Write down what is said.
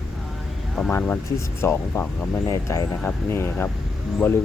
ประมาณวันที่ 12เปล่าก็ไม่แน่ใจนะครับนี่ครับบริ